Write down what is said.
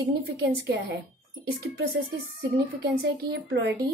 Significance क्या है इसकी प्रोसेस की? सिग्निफिकेंस है कि ये प्लोइडी